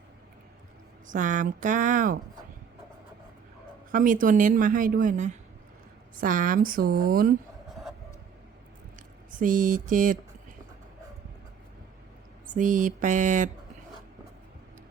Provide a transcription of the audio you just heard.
39เขามีตัวเน้นมาให้ด้วยนะ 30 47 48